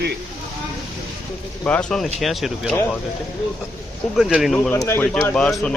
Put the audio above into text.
1286 રૂપિયાનો ભાવ છે. 39 નંબર મગફળી છે, 1200.